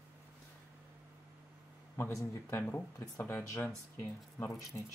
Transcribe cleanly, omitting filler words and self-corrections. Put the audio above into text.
Магазин VIPTime.ru представляет женские наручные.